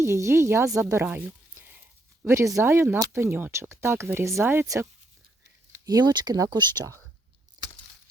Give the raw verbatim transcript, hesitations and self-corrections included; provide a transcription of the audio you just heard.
Її я забираю. Вирізаю на пеньочок. Так вирізаються гілочки на кущах.